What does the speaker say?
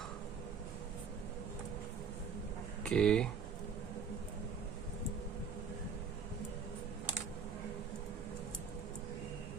Oke.